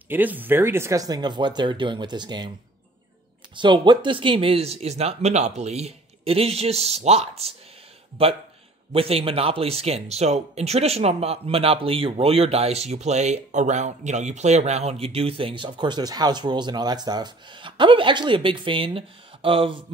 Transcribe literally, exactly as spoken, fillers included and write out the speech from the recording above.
It is very disgusting of what they're doing with this game. So what this game is, is not Monopoly. It is just slots, but with a Monopoly skin. So in traditional Mo- Monopoly, you roll your dice, you play around, you know, you play around, you do things. Of course, there's house rules and all that stuff. I'm actually a big fan of